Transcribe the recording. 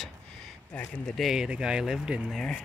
Back in the day, the guy lived in there.